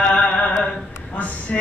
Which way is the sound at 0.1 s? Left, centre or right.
Left.